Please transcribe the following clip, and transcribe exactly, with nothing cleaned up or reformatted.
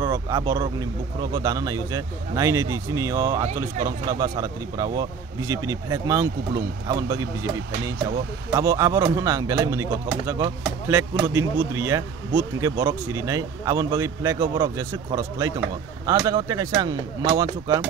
Rok a borok ni bukhurogo dana naio je nai nai di chini o atcholish Koromsora ba sara Tripura o B J P ni flag mang kupulung aboni bagui B J P phainai sao abo aborok no ang belai mwnwi kothok wngjago flag kuno din vote riya vote hingke borok sirinai aboni bagui flag o borok jeswk khoros khlai tongo. Ah jaga o tei kaisa ang ma uansukha.